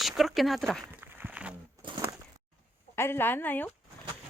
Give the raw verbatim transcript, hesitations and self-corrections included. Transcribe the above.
시끄럽긴 하더라. 음. 알을 낳았나요?